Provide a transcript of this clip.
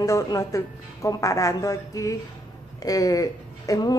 No estoy comparando aquí, es muy